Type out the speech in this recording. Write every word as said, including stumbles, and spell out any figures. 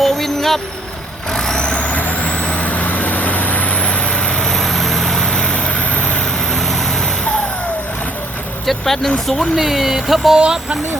วินครับ เจ็ดแปดหนึ่งศูนย์นี่เทอร์โบครับคันนี้